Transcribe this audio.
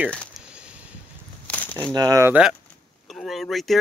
Here. And that little road right there.